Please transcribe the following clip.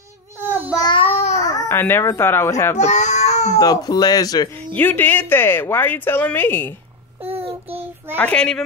I never thought I would have the pleasure. You did that. Why are you telling me? I can't even.